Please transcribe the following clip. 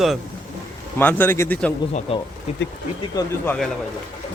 माणसाने किती चंकूस वागावं, किती किती कंजूस वागायला पाहिजे.